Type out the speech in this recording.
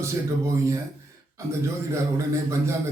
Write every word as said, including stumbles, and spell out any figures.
ஜோசியர்கிட்ட போவீங்க. அந்த ஜோதிடர் உடனே பஞ்சாங்க.